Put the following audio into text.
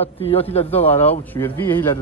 Io 1000 دولار وشوية في.